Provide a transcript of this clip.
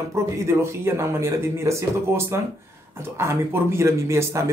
Propio ideologia, nan manera di mira sierto kosnan, anto ami por mira mi mes tambe.